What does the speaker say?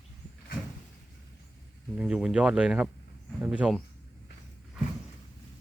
ยังอยู่บนยอดเลยนะครับท่านผู้ชม